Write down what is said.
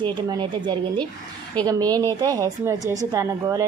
చేయటం అనేది జరిగింది. ఇక మెయిన్ అయితే యష్మి వచ్చేసి తన గోల్.